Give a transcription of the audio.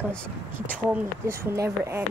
Because he told me this will never end.